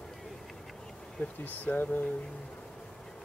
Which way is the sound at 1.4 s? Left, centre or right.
Left.